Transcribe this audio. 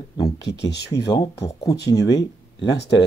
Donc cliquez suivant pour continuer l'installation.